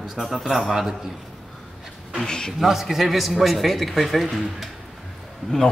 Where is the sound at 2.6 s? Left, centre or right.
Centre.